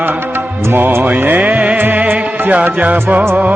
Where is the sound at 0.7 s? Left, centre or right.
Right.